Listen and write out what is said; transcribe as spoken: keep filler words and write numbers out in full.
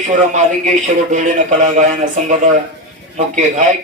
ಮಾಲಿಂಗೇಶ್ವರ ಡೊಳ್ಳಿನ ಕಲಾಗಾಯನ ಸಂಘದ ಮುಖ್ಯ ಗಾಯಕ.